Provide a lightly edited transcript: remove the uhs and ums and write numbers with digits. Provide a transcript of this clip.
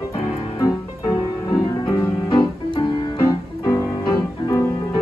(no speech)